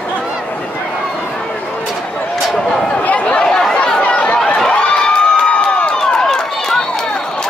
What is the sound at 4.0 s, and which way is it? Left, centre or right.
Chatter, left.